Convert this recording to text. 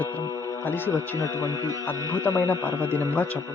కలిసి వచ్చినటువంటి అద్భుతమైన పర్వదినంగా చెప్ప.